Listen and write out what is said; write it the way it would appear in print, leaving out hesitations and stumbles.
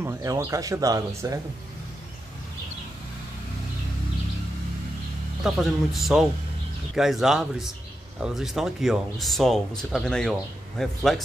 É uma caixa d'água, certo? Não tá fazendo muito sol, porque as árvores, elas estão aqui, ó. O sol, você tá vendo aí, ó, o reflexo.